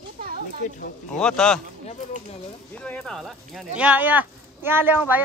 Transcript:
हो त। यहाँ यहाँ यहाँ ल्याउँ भाइ।